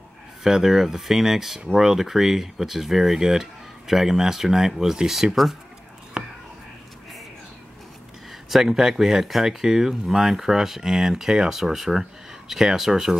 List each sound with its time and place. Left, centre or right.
0.4 s speech: centre
6.2 s whispering: centre
8.5 s speech: centre